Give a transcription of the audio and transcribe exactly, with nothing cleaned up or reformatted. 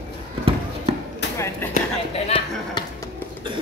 Ente nah.